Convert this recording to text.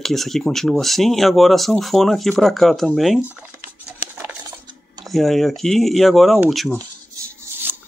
Aqui, essa aqui continua assim, e agora a sanfona aqui pra cá também. E aí aqui, e agora a última.